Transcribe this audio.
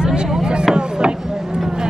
And she also sells like.